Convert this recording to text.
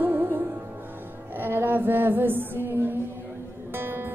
That I've ever seen.